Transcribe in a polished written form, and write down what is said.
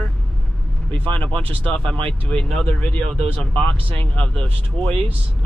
We find a bunch of stuff. I might do another video of those unboxing of those toys.